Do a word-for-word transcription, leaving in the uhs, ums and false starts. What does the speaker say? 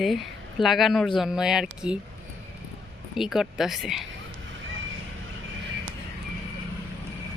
লাগানোর জন্য আর কি ই করতেছে।